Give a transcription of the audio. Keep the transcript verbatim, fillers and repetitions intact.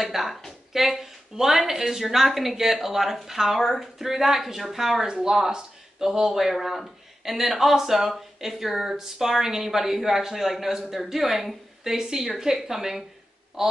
Like that, okay? One is you're not gonna get a lot of power through that because your power is lost the whole way around. And then also, if you're sparring anybody who actually like knows what they're doing, they see your kick coming all